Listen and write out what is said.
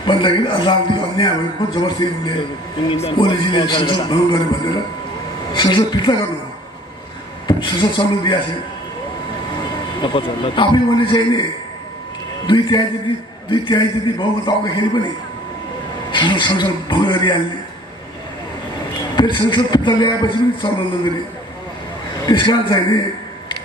भन्दाखेरि अदालती अन्याय भएको जबरजस्ती उनले ओलीजीले संसद भङ्ग गर्यो भनेर संसद फिर्ता गर्नु, संसद चल्नु दिएको छैन। आफै उनले चाहिँ नि दुई तिहाई जति बहुमत आउँदाखेरि पनि संसद भङ्ग गरिहाल्ने, फेरि संसद फिर्ता ल्याएपछि पनि चल्न नदिने। त्यस कारण चाहिँ नि।